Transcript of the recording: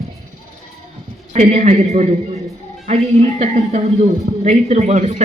ತೆನೆ ಆಗಿರ್ಬೋದು, ಹಾಗೆ ಇಲ್ಲಿರ್ತಕ್ಕಂಥ ಒಂದು ರೈತರು ಬಳಸ್ತಾ.